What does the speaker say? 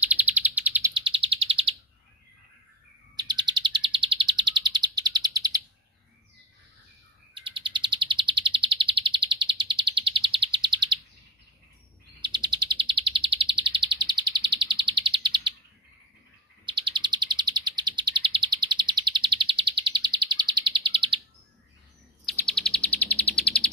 (no speech)